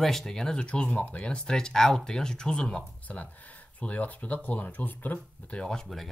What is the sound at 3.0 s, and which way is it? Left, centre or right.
Speech, left.